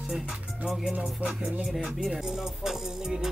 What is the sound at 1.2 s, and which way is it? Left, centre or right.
Music, right.